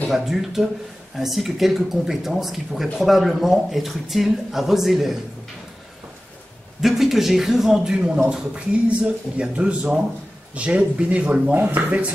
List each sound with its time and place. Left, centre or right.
0.1 s speech: centre
6.8 s speech: centre; by 12.1 s right